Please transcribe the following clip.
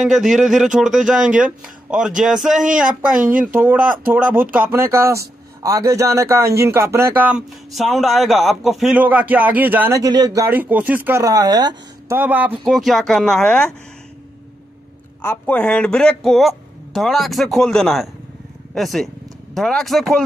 धीरे धीरे छोड़ते जाएंगे और जैसे ही आपका इंजन थोड़ा थोड़ा बहुत कांपने का, आगे जाने का, इंजन कांपने का साउंड आएगा, आपको फील होगा कि आगे जाने के लिए गाड़ी कोशिश कर रहा है, तब आपको क्या करना है, आपको हैंड ब्रेक को धड़ाक से खोल देना है। ऐसे धड़ाक से खोल।